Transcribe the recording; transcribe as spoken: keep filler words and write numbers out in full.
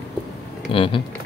Mm-hmm.